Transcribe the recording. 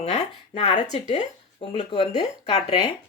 நான் அரைச்சிட்டு உங்களுக்கு வந்து காட்டுறேன்.